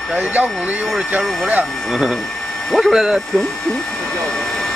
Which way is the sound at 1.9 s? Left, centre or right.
Centre.